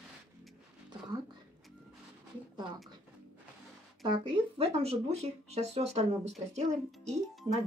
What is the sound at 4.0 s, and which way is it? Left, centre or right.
Speech, right.